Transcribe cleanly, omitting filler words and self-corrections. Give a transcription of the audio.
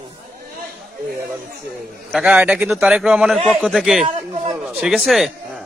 কাকা, এটা কিন্তু তারেক রহমানের পক্ষ থেকে, ঠিক আছে?